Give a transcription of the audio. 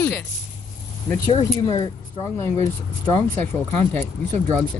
Mature humor, strong language, strong sexual content, use of drugs,